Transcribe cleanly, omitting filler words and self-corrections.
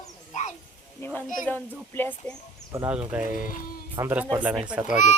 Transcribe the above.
निवांत जाऊन झोपले असते. पण अजून काय अंधारच पडला नाही, 7 वाजले.